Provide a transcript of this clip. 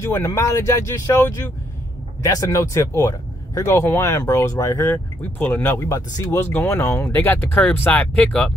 You and the mileage I just showed you, that's a no tip order. Here go Hawaiian Bros right here. We pulling up. We about to see what's going on. They got the curbside pickup.